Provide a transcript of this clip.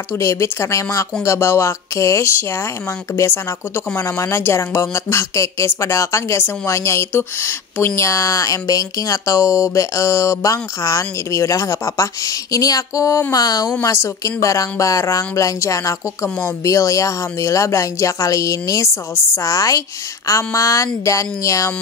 Kartu debit karena emang aku nggak bawa cash ya. Emang kebiasaan aku tuh kemana-mana jarang banget pakai cash. Padahal kan nggak semuanya itu punya m-banking atau bank kan. Jadi yaudahlah nggak apa-apa. Ini aku mau masukin barang-barang belanjaan aku ke mobil ya. Alhamdulillah belanja kali ini selesai, aman dan nyaman.